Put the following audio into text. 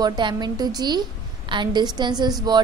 What? M into g, and distance is what?